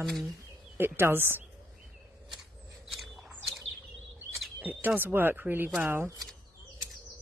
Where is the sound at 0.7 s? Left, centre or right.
Right.